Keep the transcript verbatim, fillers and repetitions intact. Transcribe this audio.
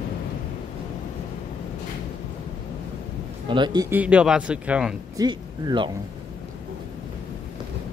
好了，一一六八次开往基隆。